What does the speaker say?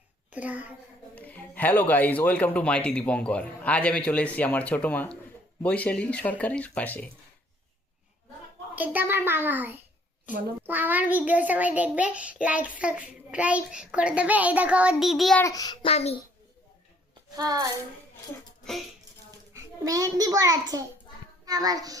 তোরা। Hello guys, welcome to Mighty Dipankar. আজ আমি চলে এসেছি আমার ছোটো মা বৈশালী সরকারের পাশে। এটা আমার মামা হয়। আমার ভিডিও সবাই দেখবে, লাইক সাবস্ক্রাইব করে দেবে। এই দেখো আমার দিদি আর মামি মেহেন্দি পড়াচ্ছে আবার।